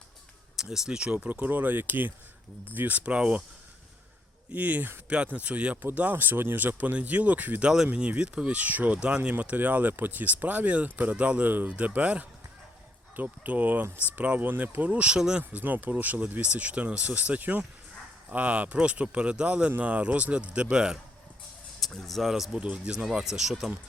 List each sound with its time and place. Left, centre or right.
0.5 s speech: centre
1.3 s speech: right
4.5 s speech: right; by 15.4 s centre
15.5 s speech: right
21.8 s speech: centre
22.5 s speech: right
22.8 s speech: centre